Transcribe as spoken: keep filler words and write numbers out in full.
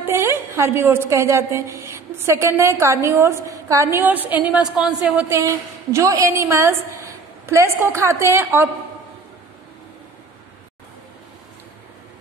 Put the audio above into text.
हैं? हर्बीवोर्स कहे जाते हैं। सेकंड है carnivores. Carnivores animals कौन से होते हैं? जो एनिमल्स फ्लेश को खाते हैं और।